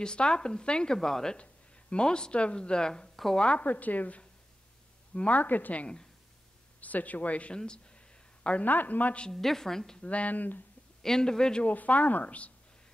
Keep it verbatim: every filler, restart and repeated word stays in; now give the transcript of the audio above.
You stop and think about it, most of the cooperative marketing situations are not much different than individual farmers.